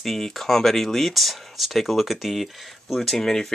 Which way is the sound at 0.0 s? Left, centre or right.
Centre.